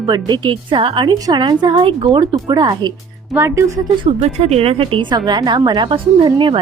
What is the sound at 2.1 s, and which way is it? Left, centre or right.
Speech, right.